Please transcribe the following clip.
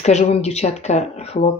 Скажу вам, дівчатка, хлоп.